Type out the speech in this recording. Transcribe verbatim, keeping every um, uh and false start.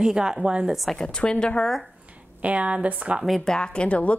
He got one that's like a twin to her, and this got me back into looking.